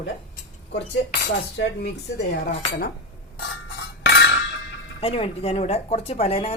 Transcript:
കുറച്ച് custard mix തയ്യാറാക്കണം. അതിന് വേണ്ടി ഞാനിവിടെ കുറച്ച് പലന.